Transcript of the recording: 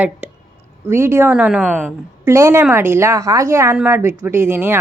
But video ನಾನು ಪ್ಲೇನೇ ಮಾಡಿಲ್ಲ, ಹಾಗೆ ಆನ್ ಮಾಡಿ ಬಿಟ್ಬಿಟ್ಟಿದ್ದೀನಿ.